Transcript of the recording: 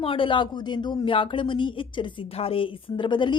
ಮಾಡಲಾಗುವುದೆಂದು ಮ್ಯಾಗಳಮನಿ ಎಚ್ಚರಿಸಿದ್ದಾರೆ. ಈ ಸಂದರ್ಭದಲ್ಲಿ.